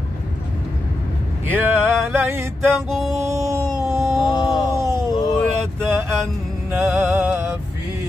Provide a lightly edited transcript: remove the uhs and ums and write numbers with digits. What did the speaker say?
يا ليته يتأنى في.